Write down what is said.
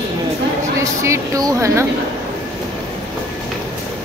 CC2 है ना।